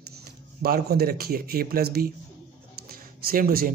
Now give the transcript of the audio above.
बाहर कौन दे रखी है a plus b, same to same.